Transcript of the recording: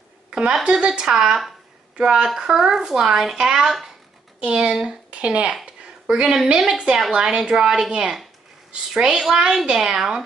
Come up to the top, draw a curved line out, in, connect. We're going to mimic that line and draw it again. Straight line down.